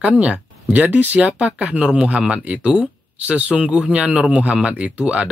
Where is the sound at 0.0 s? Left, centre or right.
Right.